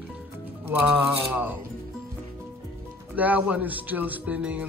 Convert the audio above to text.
Wow. That one is still spinning.